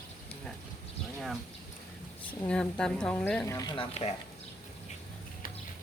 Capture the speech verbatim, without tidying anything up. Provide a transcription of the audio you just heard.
นี่แหละสวยงาม สวยงามตามท้องเรื่อง งามพระรามแปด